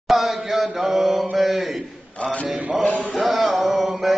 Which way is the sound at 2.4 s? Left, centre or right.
Right.